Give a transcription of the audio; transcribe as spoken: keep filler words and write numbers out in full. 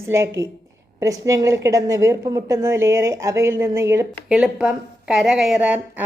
മനസ്സിലാക്കി. പ്രശ്നങ്ങളിൽ കിടന്ന് വീർപ്പുമുട്ടുന്നതിലേറെ അവയിൽ നിന്ന് എളുപ്പം കരകയറാൻ.